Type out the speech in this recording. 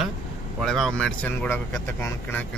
ପଳେଇବା। ଆଉ ମେଡ଼ିସିନ ଗୁଡ଼ାକ କେତେ କ'ଣ କିଣା।